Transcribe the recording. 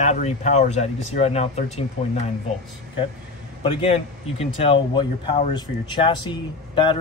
Battery power is at. You can see right now 13.9 volts, okay? But again, you can tell what your power is for your chassis battery.